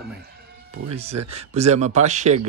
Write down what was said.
Também. Pois é, mas para chegar.